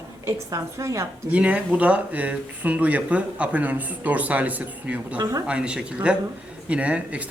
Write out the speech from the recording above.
Ekstansiyon yaptı. Yine bu da tutunduğu yapı aponeurosis dorsalis'e tutunuyor bu da aynı şekilde. Yine.